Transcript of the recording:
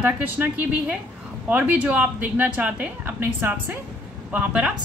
राधा कृष्णा की भी है, और भी जो आप देखना चाहते हैं अपने हिसाब से वहाँ पर आप।